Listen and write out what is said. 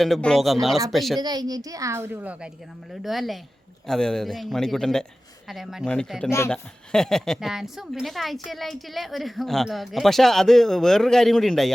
ബ്ലോഗാണ് നാളെ സ്പെഷ്യൽ. ഇത് കഴിഞ്ഞിട്ട് ആ ഒരു വ്ളോഗായിരിക്കും നമ്മൾ ഇടുക അല്ലേ? അതെ അതെ അതെ, മണിക്കുട്ടന്റെ അതെ, മണിക്കുട്ടന്റെ ഡാൻസും പിന്നെ കാഴ്ചയെല്ലാം ആയിട്ടുള്ള ഒരു വ്ളോഗ്. പക്ഷെ അത് വേറൊരു കാര്യം കൂടി ഉണ്ടായി.